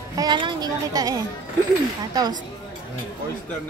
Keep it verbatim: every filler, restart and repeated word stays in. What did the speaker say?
Kaya lang hindi ko kita eh. Ah, toast. Oyster.